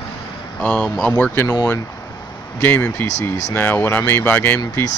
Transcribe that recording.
I'm working on gaming PCs. Now, what I mean by gaming PCs,